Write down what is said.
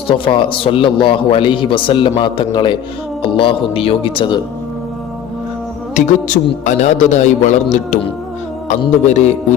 മുസ്തഫ സ്വല്ലല്ലാഹു അലൈഹി വസല്ലമ തങ്ങളെ അള്ളാഹു നിയോഗിച്ചത്. തികച്ചും അനാഥനായി വളർന്നിട്ടും അന്നുവരെ.